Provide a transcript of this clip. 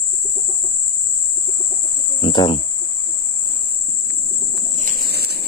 Enteng.